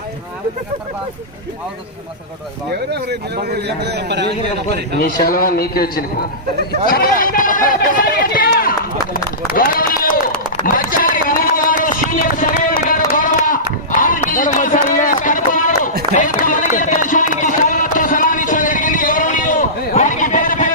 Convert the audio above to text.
నీ సెలవు నీకే వచ్చింది. గౌరవనీయులు మచ్చారి రమణ గారు, సీనియర్ సర్వేయర్ గారు, గౌరవ ఆర్టీసీ కడప వారు ఈ యొక్క మలిజత యజమానికి శాలువాతో సన్మానించడం జరిగింది. గౌరవనీయులు వారికి పేరు పేరు.